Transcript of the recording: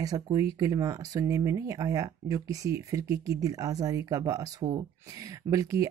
ऐसा कोई कलमा सुनने में नहीं आया जो किसी फ़िरके की दिल आज़ारी का बायस हो, बल्कि।